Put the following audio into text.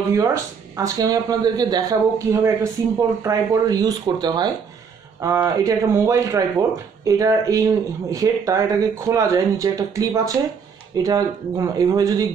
Viewers, আজকে আমি আপনাদেরকে দেখাবো কিভাবে একটা সিম্পল ট্রাইপডের ইউজ করতে হয়। এটা একটা মোবাইল ট্রাইপড। এটা এই হেডটা এটাকে খোলা যায়, নিচে একটা ক্লিপ আছে, এটা এভাবে যদি